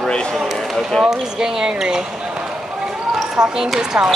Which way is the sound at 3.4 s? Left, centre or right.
Right.